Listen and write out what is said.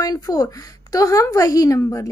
4, तो हम वही नंबर।